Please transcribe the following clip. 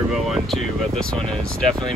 Turbo one too, but this one is definitely